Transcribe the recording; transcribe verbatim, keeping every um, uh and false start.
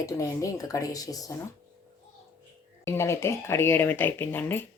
అవుతున్నాయండి, ఇంకా కడిగేసేస్తాను. గిన్నెలు అయితే కడిగేయడం అయితే అయిపోయిందండి.